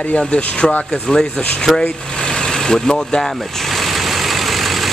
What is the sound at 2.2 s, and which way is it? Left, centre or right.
Vehicle, centre.